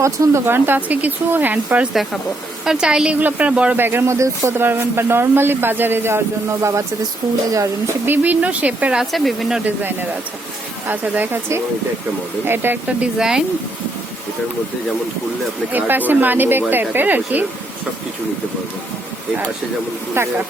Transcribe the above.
পছন্দ করেন, তো আজকে কিছু হ্যান্ড পার্স দেখাবো। আর চাইলে এগুলো আপনারা বড় ব্যাগের মধ্যে ইউজ করতে পারবেন, বা নর্মালি বাজারে যাওয়ার জন্য বা বাচ্চাদের স্কুলে যাওয়ার জন্য। সে বিভিন্ন শেপের আছে, বিভিন্ন ডিজাইনের আছে। আচ্ছা, দেখাচ্ছি। এটা একটা মডেল। এটা একটা ডিজাইন। এটার মধ্যে যেমন খুললে আপনি এই পাশে মানি ব্যাগ টাইপের আর কি। সবকিছু নিতে পারবেন। এই পাশে যেমন খুললে টাকা।